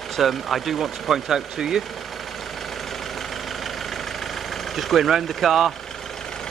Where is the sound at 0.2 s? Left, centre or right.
Centre.